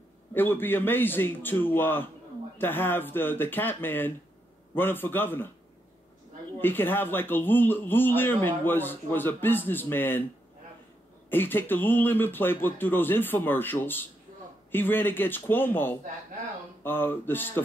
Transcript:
It would be amazing to have the Catman running for governor. He could have like a Lou Lehrman was a businessman. He'd take the Lou Lehrman playbook, do those infomercials. He ran against Cuomo, the